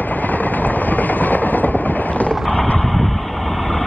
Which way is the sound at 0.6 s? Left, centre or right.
Left.